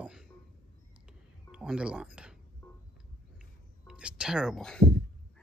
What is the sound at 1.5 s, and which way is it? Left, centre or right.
Speech, centre.